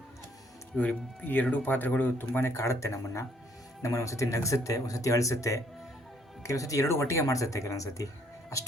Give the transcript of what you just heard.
ಈ ಎರಡೂ ಪಾತ್ರಗಳು ತುಂಬಾ ಕಾಡುತ್ತೆ ನಮ್ಮನ್ನು. ಒಂದು ಸತಿ ನಗಿಸುತ್ತೆ, ಒಂದು ಸತಿ ಅಳಿಸುತ್ತೆ, ಕೆಲವು ಸತಿ ಎರಡೂ ಒಟ್ಟಿಗೆ ಮಾಡಿಸುತ್ತೆ ಕೆಲವೊಂದು ಸತಿ. ಅಷ್ಟು.